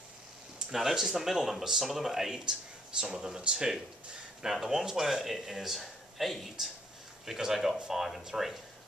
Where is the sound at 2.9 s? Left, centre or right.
Right.